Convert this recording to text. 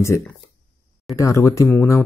5. 63-ാമത്തെ.